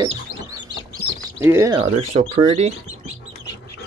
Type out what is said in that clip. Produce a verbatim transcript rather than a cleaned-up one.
Yeah, they're so pretty.